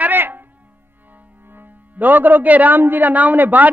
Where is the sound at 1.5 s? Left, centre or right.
Right.